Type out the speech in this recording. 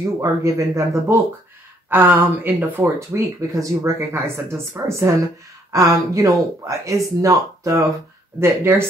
You are giving them the book in the fourth week because you recognize that this person, you know, is not their